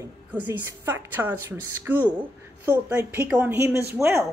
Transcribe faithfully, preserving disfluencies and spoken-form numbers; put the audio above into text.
'Cause these fucktards from school thought they'd pick on him as well.